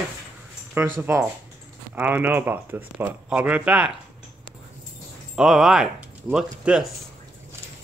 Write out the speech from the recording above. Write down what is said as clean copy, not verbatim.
First of all, I don't know about this, but I'll be right back. Alright, look at this.